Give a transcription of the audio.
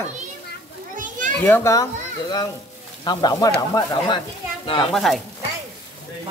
Vừa không con? Được không? Không, rộng quá, rộng quá, rộng quá. Rộng quá thầy.